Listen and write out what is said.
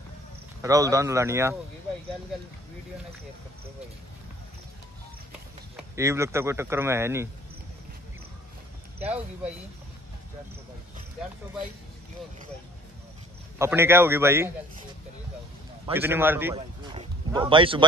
राहुल दांदलानिया। होगी भाई, गल गल वीडियो ने शेयर कर दो भाई। ये लगता कोई टक्कर में है नहीं। क्या होगी भाई? 422 इसकी होगी भाई। अपनी क्या होगी भाई? कितनी मार दी? 22।